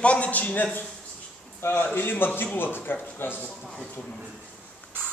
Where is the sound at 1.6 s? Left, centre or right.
Left.